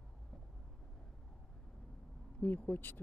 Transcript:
Не хочет.